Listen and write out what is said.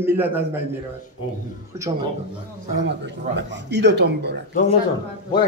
Миллат аз байн меравад. Хуш омадед, саломат бошед, идотон муборак. Домлаҷон, бо.